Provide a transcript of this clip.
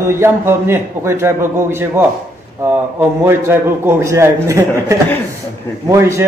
ꯌꯥꯝ ꯐꯕꯅꯦ ꯑꯩꯈꯣꯏ tribal ꯀꯧꯕꯁꯦꯀꯣ꯫ ꯑꯣ, ꯃꯣꯏ tribal ꯀꯧꯕꯁꯦ ꯍꯥꯏꯕꯅꯦ꯫ ꯃꯣꯏꯁꯦ꯫